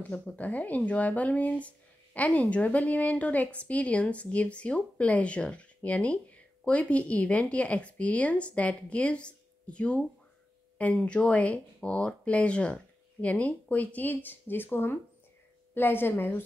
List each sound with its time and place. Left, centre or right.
0.4 s a woman's voice: centre